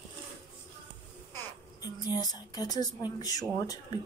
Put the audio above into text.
And yes, I cut his wings short.